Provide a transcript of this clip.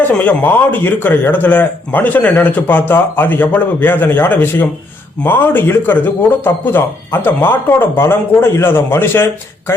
சமயம் மாடு இருக்கிற இடத்துல மனுஷனை நினைச்சு பார்த்தா அது எவ்வளவு வேதனையான விஷயம். மாடு இழுக்கிறது கூட தப்பு தான். அந்த மாட்டோட பலம் கூட இல்லாத மனுஷன்.